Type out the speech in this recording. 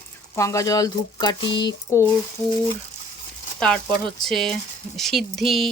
গঙ্গা জল, ধূপকাঠি, কর্পূর, তারপর হচ্ছে সিদ্ধি।